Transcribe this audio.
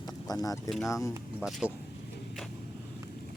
Takpan natin ng bato.